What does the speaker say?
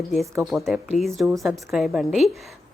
చేసుకోకపోతే please do subscribe అండి.